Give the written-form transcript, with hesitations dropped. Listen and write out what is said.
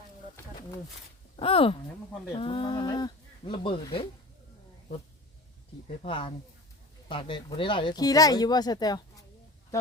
เออ อันนี้มันฮอนแดด มันนั่นไหน มันระเบิดเด้ รถถีบไฟฟ้านี่ ตากแดดบ่ได้ได้เด้ ขี่ได้อยู่บ่สเตล?